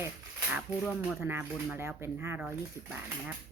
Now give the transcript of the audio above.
ผู้ร่วมโมทนาบุญมาแล้วเป็น 520 บาทนะครับ